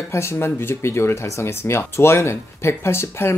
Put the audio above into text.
80만 뮤직비디오를 달성했으며 좋아요는 188만.